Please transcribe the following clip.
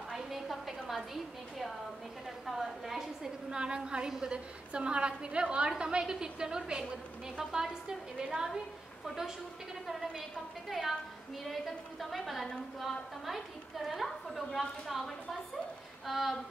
අයි makeup එක මදි. මේකට තව ලෑෂස් එකතු වුණා නම් හරි. මොකද සමහරක් විට ඔයාට තමයි ඒක ක්ලික් කරනකොට පේන්නේ. මොකද මේකප් ආටිස්ට් ඒ වෙලාවේ ෆොටෝ ෂූට් එකට කරන මේකප් එක එයා මිරර් එක through තමයි බලන්නේ. නමුත් ඔයා තමයි ක්ලික් කරලා ෆොටෝග්‍රාෆ් එක ආවට පස්සේ.